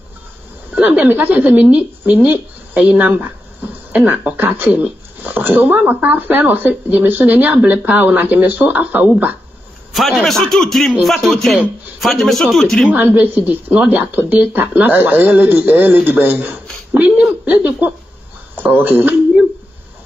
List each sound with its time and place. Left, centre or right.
0.7 s a woman's voice: right
9.9 s a man's voice: centre
12.9 s a woman's voice: right
18.5 s a sound: right